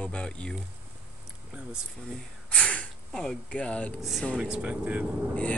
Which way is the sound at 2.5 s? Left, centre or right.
Left.